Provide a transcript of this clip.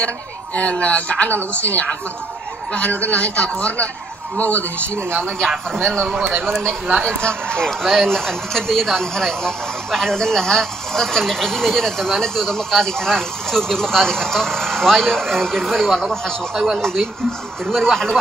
Gacanna lagu siinaya Canfarta. Waxaan odhan lahaa intaa ka horna ma wada heshiinayna annagii Canfar, meelna ma wada imanayna ilaa inta andikada iyada aan helayno. Waxaan odhan lahaa dadka la celinayana damaanadooda ma qaadi karaan, Etoobiya ma qaadi karto, waayo Germani waa lagu xasuuqay, waan ogeyn Germani waxa lagu.